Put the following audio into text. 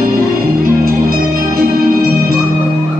(no speech)